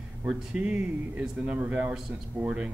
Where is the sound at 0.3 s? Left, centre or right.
Centre.